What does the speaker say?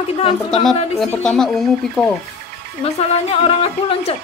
Yang pertama ungu Piko. Masalahnya orang aku loncat.